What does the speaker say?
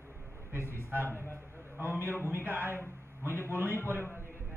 त्यस हिसाबले अब मेरो भूमिका आयो, मैले बोल्नै पर्यो।